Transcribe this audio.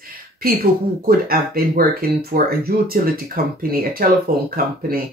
People who could have been working for a utility company, a telephone company.